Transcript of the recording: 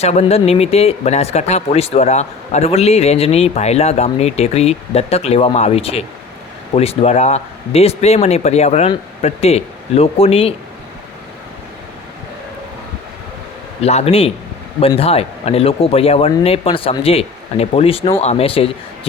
રક્ષાબંધન નિમિત્તે બનાસકાંઠા પોલીસ દ્વારા અરવલ્લી રેન્જની ભાયલા ગામની ટેકરી દત્તક લેવામાં આવી છે. પોલીસ દ્વારા દેશપ્રેમ અને પર્યાવરણ પ્રત્યે લોકોની લાગણી બંધાય અને લોકો પર્યાવરણને પણ સમજે અને પોલીસનો આ મેસેજ.